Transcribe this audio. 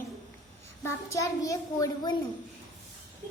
ভাবছি আর বিয়ে করবো না।